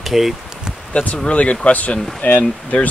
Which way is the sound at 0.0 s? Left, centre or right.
Centre.